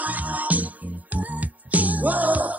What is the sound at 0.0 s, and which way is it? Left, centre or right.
Music, right.